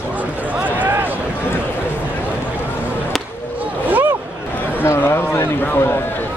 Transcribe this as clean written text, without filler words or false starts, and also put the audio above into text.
No, that was the inning before that.